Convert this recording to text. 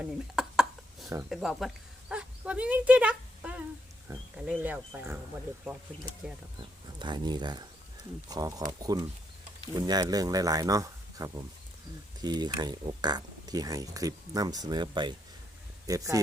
นี่ ครับ ไปบอกว่าอ่ะว่ามีเงินซื้อดัก ก็เลยแล้วไปบ่ได้บอกเพิ่นไปเจอดอก ท้ายนี้ก็ขอขอบคุณคุณยายเรื่องหลาย ๆ เนาะครับผม ที่ให้โอกาสที่ให้คลิปนำเสนอไป FC